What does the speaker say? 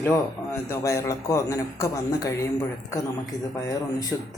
ഇത് വയറിളക്കമോ അങ്ങനെയൊക്കെ വന്ന് കഴിയുമ്പോഴൊക്കെ നമുക്കിത് വയറൊന്ന് ശുദ്ധ.